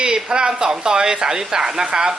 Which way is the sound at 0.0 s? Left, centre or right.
Right.